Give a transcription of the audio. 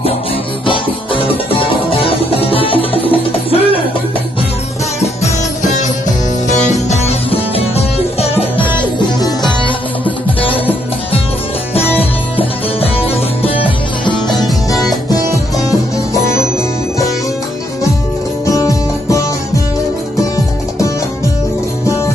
Söyle.